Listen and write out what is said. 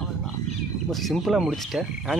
ரொம்ப சிம்பிளாக முடிச்சிட்டேன்.